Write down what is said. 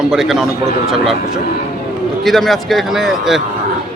নম্বর এখানে অনেক বড় বড় ছাগল হাট বসে। তো কী দামে আজকে এখানে?